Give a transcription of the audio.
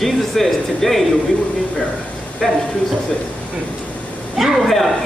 Jesus says, today you'll be with me in paradise. That is true success. You will have